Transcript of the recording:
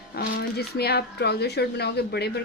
जिसमें आप trouser shirt बनाओगे बड़े।